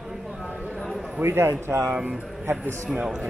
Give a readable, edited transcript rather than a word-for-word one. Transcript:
We don't have the smell.